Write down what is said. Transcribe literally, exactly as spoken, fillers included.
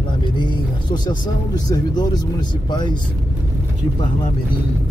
Parnamirim, Associação dos Servidores Municipais de Parnamirim.